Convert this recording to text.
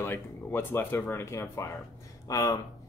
Like what's left over in a campfire.